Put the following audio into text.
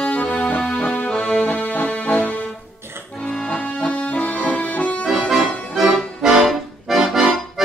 (no speech)